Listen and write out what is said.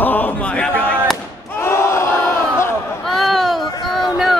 Oh my God. Oh, oh no.